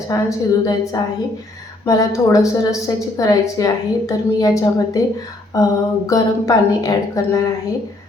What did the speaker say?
छान शिजू द्यायचं आहे. मला थोडंसं रस्स्याची करायची आहे, तर मी याच्यामध्ये गरम पाणी ॲड करणार आहे.